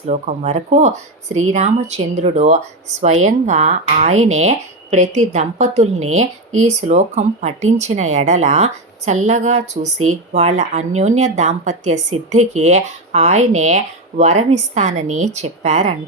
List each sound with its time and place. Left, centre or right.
0.1 s speech: right
1.3 s speech: right
1.5 s speech: right